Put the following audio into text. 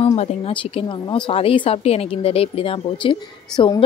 பார்த்திங்கன்னா சிக்கன் வாங்கினோம். ஸோ அதையும் சாப்பிட்டு எனக்கு இந்த டே இப்படி தான் போச்சு. ஸோ.